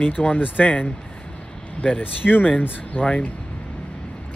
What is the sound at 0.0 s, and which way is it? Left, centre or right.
Speech, left.